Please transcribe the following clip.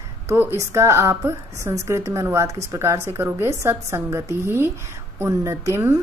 तो इसका आप संस्कृत में अनुवाद किस प्रकार से करोगे? सत्संगति ही उन्नतिम।